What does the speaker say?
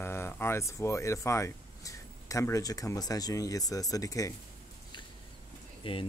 RS485. Temperature compensation is 30K. In